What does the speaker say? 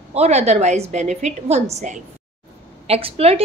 or otherwise benefit oneself. Exploitation.